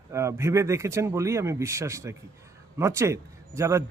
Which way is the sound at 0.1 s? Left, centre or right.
Centre.